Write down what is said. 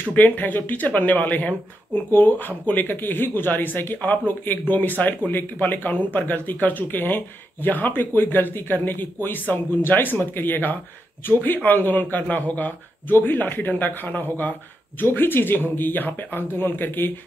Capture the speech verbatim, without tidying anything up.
Student हैं, जो teacher बनने वाले हैं, उनको हमको लेकर के यही गुजारिश है कि आप लोग एक डोमिसाइल को लेकर वाले कानून पर गलती कर चुके हैं। यहाँ पे कोई गलती करने की कोई सम गुंजाइश मत करिएगा। जो भी आंदोलन करना होगा, जो भी लाठी डंडा खाना होगा, जो भी चीज़ें होंगी, यहाँ पे आंदोलन करके।